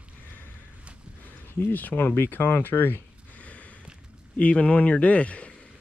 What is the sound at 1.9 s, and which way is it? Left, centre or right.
Speech, centre.